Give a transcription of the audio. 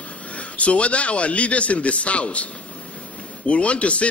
So whether our leaders in the South will want to sit